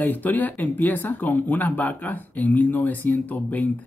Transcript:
La historia empieza con unas vacas en 1920.